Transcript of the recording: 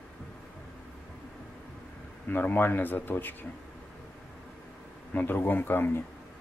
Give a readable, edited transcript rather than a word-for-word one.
Нормальной заточки на другом камне.